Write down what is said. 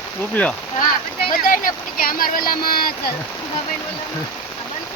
ઉપલ્યો. હા, બધાયને પડી ગયા. અમાર વાલામાં, સુભાબેન વાલામાં.